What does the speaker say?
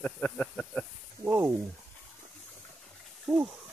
Wow.